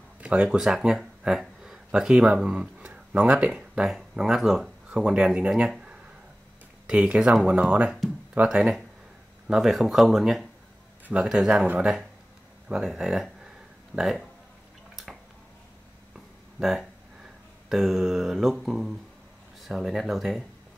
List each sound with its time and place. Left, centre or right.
0.2 s speech: centre
3.9 s mantra: centre
4.8 s speech: centre
6.9 s speech: centre
9.5 s mantra: centre
11.2 s speech: centre
13.9 s mantra: centre
16.5 s speech: centre
17.6 s mantra: centre